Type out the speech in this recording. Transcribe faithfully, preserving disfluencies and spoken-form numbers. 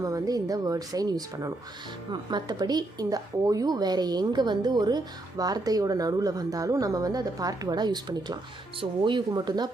வந்து இந்த word sign use பண்ணணும். மற்றபடி இந்த ஓயூ வேறு எங்கே வந்து ஒரு வார்த்தையோட நடுவில் வந்தாலும் நம்ம வந்து அதை பார்ட் வேர்டாக யூஸ் பண்ணிக்கலாம். ஸோ ஓயூக்கு மட்டும்தான்.